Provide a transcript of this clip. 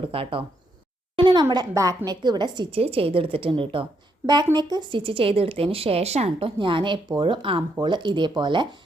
കൊടുക്കാം കേട്ടോ. അങ്ങനെ നമ്മുടെ ബാക്ക് നെക്ക് ഇവിടെ സ്റ്റിച്ച് ചെയ്തെടുത്തിട്ടുണ്ട് കേട്ടോ. Back neck stitch ചെയ്തെടുത്തതിന് ശേഷമാണ് കേട്ടോ ഞാൻ എപ്പോഴും ആം ഹോൾ ഇതേപോലെ